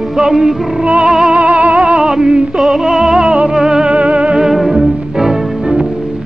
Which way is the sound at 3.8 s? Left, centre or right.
Right.